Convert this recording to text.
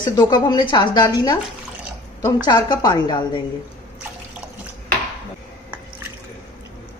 जैसे 2 कप हमने छाछ डाली ना, तो हम 4 कप पानी डाल देंगे।